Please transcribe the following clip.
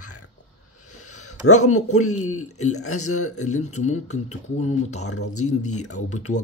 حياتكم. رغم كل الأذى اللي أنتم ممكن تكونوا متعرضين ليه أو بتواجهوه.